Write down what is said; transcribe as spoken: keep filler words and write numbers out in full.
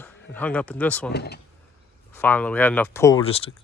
and hung up in this one. Finally, we had enough pull just to